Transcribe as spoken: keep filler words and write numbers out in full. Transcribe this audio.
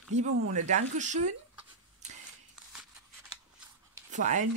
Liebe Mone, Dankeschön. Vor allen